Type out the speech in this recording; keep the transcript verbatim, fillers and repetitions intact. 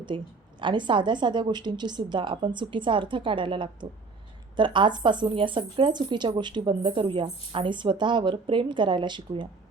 होते आणि साध्या साध्या गोष्टींची सुद्धा आपण चुकीचा अर्थ काढायला लागतो. तर आजपासून या सगळ्या चुकीच्या गोष्टी बंद करूया आणि स्वतःवर प्रेम करायला शिकूया.